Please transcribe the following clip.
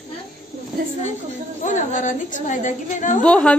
Бо.